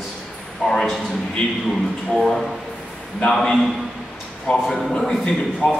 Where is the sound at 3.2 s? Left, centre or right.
Centre.